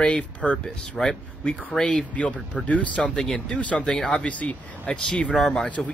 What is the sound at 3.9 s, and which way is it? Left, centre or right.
Speech, centre.